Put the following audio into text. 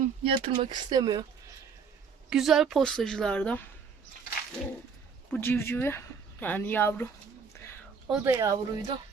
Yatırmak istemiyor. Güzel postacılardan. Bu civcivi yani yavru. O da yavruydu.